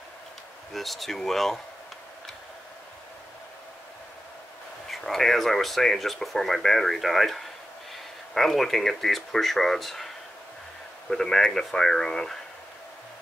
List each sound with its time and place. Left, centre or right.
0.7 s speech: centre
4.8 s speech: centre
11.1 s speech: centre